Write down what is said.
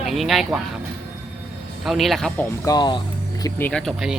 อย่างนี้ง่ายกว่าครับ เท่านี้แหละครับผมก็คลิปนี้ก็จบแค่นี้